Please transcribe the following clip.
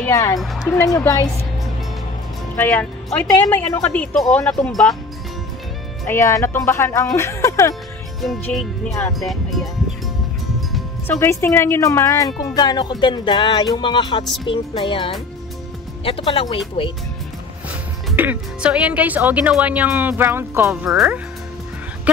Ayan. Tingnan nyo guys. Ayan. Oy, te, may ano ka dito, oh, natumba. Ayan, natumbahan ang yung jade ni ate. Ayan. So guys, tingnan nyo naman kung gaano kaganda yung mga hot pink na yan. Ito pala, wait, wait. So ayan guys, oh, ginawa niyang ground cover.